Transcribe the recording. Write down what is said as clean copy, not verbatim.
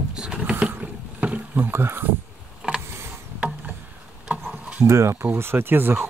Ну-ка. Да, по высоте заходит.